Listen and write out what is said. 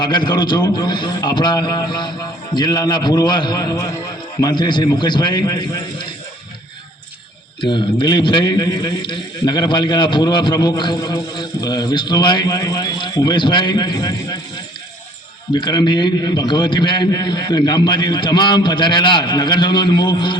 સ્વાગત કરું છું. આપણા જિલ્લાના પૂર્વ મંત્રી શ્રી મુકેશભાઈ, દિલીપભાઈ, નગરપાલિકાના પૂર્વ પ્રમુખ વિષ્ણુભાઈ, ઉમેશભાઈ, વિક્રમજી, ભગવતીબેન અને ગામમાંથી તમામ પધારેલા નગરજનોનું હું.